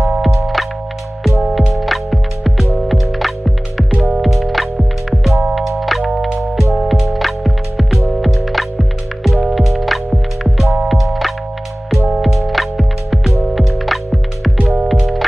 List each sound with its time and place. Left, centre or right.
0.2 s music: centre